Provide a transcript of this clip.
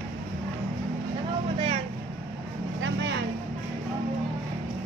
Saan ka pupunta yan? Saan ba yan?